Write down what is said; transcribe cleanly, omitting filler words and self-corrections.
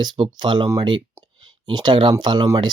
Facebook follow ಮಾಡಿ, Instagram follow ಮಾಡಿ.